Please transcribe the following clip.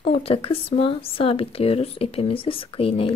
Orta kısma sabitliyoruz ipimizi sık iğne ile.